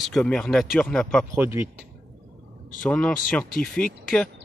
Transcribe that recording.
Que Mère Nature n'a pas produite. Son nom scientifique,